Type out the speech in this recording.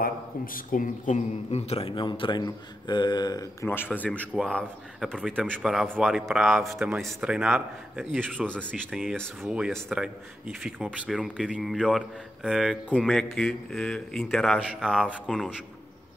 Como um treino, é um treino que nós fazemos com a ave, aproveitamos para a voar e para a ave também se treinar, e as pessoas assistem a esse voo, a esse treino, e ficam a perceber um bocadinho melhor como é que interage a ave connosco.